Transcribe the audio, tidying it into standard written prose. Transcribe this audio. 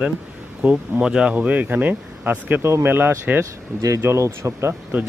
খুব মজা হবে এখানে। আজকে তো মেলা শেষ, যে জল উৎসবটা তো।